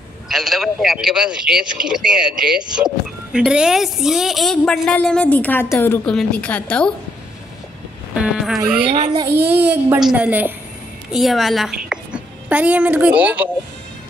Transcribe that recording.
Hello भाई, आपके पास dress कितने हैं? ड्रेस ये एक बंडल है, मैं दिखाता हूँ, रुको मैं दिखाता हूँ। हाँ ये वाला, ये एक बंडल है ये वाला, पर ये मेरे को।